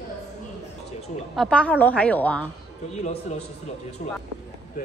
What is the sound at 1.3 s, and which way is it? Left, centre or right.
A woman's voice, centre.